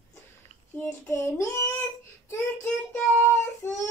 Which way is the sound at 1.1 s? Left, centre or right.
Left.